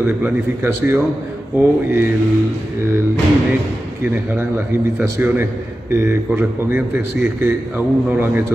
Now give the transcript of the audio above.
De Planificación o el INE quienes harán las invitaciones correspondientes si es que aún no lo han hecho.